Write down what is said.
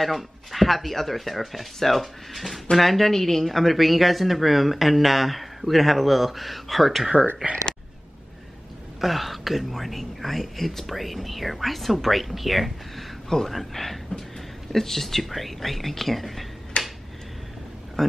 I don't have the other therapist. So when I'm done eating, I'm gonna bring you guys in the room and we're gonna have a little heart to heart. Oh, good morning. It's bright in here. Why is it so bright in here? Hold on. It's just too bright. I can't. Oh,